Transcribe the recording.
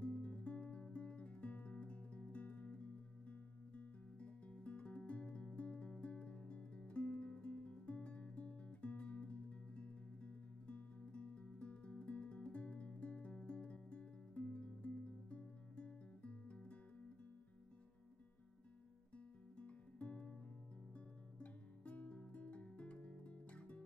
(no speech)